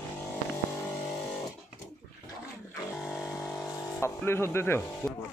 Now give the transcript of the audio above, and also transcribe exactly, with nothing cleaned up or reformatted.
सबले सोध्दै थियो।